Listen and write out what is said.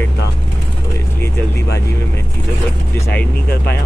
था, तो इसलिए जल्दीबाजी में मैं चीज़ों को डिसाइड नहीं कर पाया।